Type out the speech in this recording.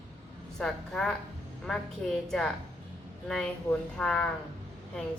Saggamagge ca. ในหนทางแห่ง